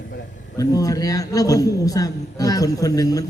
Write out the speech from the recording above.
มัน บ่แล้ว เราบ่ฮู้ซ้ำ เออ คนคนหนึ่งมัน